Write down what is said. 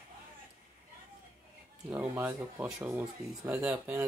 Logo mais eu posto alguns vídeos, mas é apenas.